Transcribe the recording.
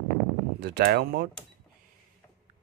The dial mode.